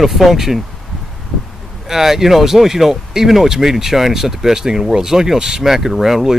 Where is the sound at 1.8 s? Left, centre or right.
Centre.